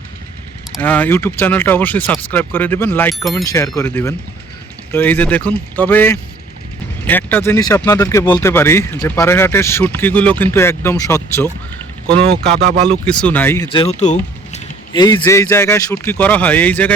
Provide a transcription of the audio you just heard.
YouTube চ্যানেলটা অবশ্যই subscribe করে দিবেন, like comment share করে দিবেন। তো এই যে দেখুন, তবে একটা জিনিস আপনাদেরকে বলতে পারি যে পাড়েরহাটের শুটকিগুলো কিন্তু একদম স্বচ্ছ, কোনো কাদা বালু কিছু নাই। যেহেতু এই যেই জায়গায় শুটকি করা হয় এই জায়গায়।